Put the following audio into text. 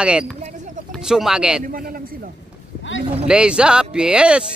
Sumagit. Sumagit. Lays up, yes.